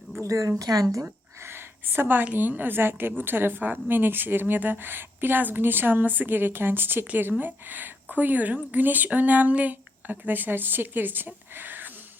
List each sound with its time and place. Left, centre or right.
0.2 s a woman's voice: right
0.6 s speech: right
1.4 s a sound: right
2.2 s a woman's voice: right